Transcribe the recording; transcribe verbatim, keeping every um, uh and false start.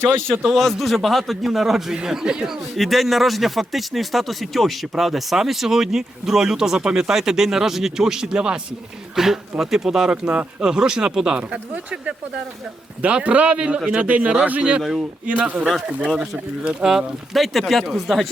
Тьоща, то у вас дуже багато днів народження. І день народження фактично і в статусі тьощі, правда? Саме сьогодні, другого лютого, запам'ятайте, день народження тьощі для Васі. Тому плати подарок на, е, гроші на подарок. А двойчі буде подарок, да. Да, правильно, і на день народження, і на... Фуражку була, що привітати. А, дайте п'ятку здачі.